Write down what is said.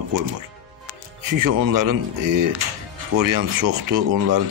Qoymur. Çünki onların qoruyan çoxdur, onların.